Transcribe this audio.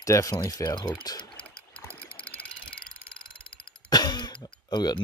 Definitely foul hooked. I've got